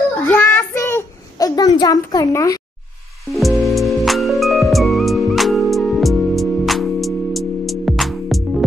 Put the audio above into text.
यहाँ से एकदम जंप करना है।